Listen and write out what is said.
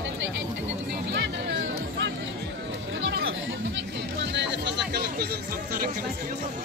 O André ainda faz aquela coisa de levantar a cabeça.